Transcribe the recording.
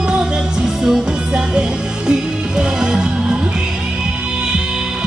友達そうさえ言え。